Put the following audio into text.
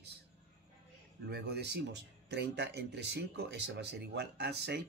Luego decimos 30 entre 5, ese va a ser igual a 6.